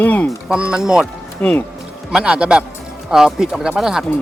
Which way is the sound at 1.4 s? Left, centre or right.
Left.